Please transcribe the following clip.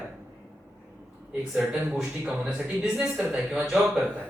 एक सर्टन गोष्टी कमवण्यासाठी बिझनेस करताय किंवा जॉब करताय.